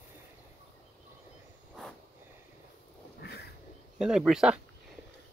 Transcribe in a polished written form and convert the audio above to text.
Hello, Brissa.